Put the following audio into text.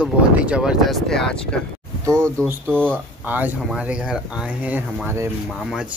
तो बहुत ही ज़बरदस्त है आज का। तो दोस्तों आज हमारे घर आए हैं हमारे मामा जी।